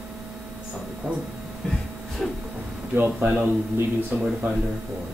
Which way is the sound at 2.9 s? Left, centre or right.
Right.